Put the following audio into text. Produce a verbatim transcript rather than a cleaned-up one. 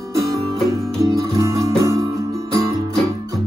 (no speech)